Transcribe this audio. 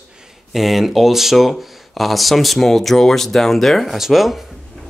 and also some small drawers down there as well.